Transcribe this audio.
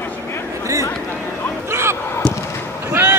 Drie.